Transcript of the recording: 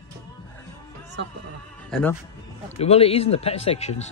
Sock. Enough? Well, it is in the pet section.